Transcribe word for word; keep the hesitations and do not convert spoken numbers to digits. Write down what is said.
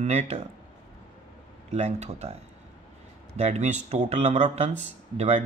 Length होता है। That means total number of turns divide.